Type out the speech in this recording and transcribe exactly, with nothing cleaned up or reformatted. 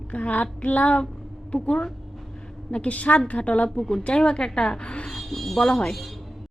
ঘাটলা পুকুর নাকি সাত ঘাটলা পুকুর, যাই হোক একটা বলা হয়।